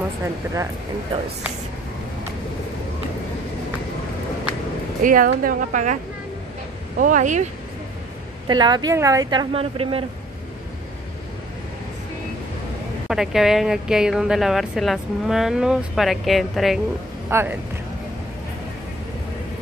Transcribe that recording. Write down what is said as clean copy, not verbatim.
Vamos a entrar entonces. ¿Y a dónde van a pagar? Oh, ahí. Te lavas bien, lavadita las manos primero. Sí. Para que vean, aquí hay donde lavarse las manos para que entren adentro.